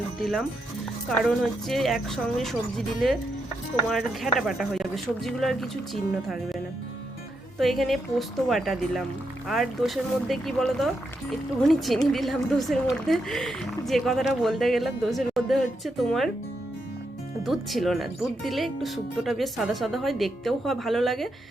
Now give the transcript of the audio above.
দিলাম, কারণ হচ্ছে একসঙ্গে সবজি দিলে তোমার ঘ্যাটা পাটা হয়ে যাবে, সবজিগুলো আর কিছু চিহ্ন থাকবে না। তো এখানে পোস্ত বাটা দিলাম। আর দোষের মধ্যে কি বলো তো, একটুখানি চিনি দিলাম দোষের মধ্যে। যে কথাটা বলতে গেলাম, দোষের মধ্যে হচ্ছে তোমার দুধ ছিল না, দুধ দিলে একটু শুক্তোটা বেশ সাদা সাদা হয়, দেখতেও হয় ভালো লাগে।